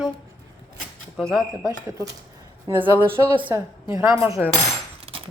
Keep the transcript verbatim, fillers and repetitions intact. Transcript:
Показати, бачите, тут не залишилося ні грама жиру.